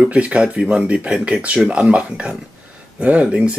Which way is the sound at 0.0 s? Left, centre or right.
Centre.